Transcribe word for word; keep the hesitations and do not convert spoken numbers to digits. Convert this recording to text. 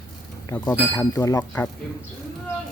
เราก็มาทำตัวล็อกครับ